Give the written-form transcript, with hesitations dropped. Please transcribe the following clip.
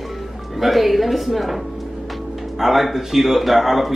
Okay, let me smell. I like the Cheeto, the jalapeno.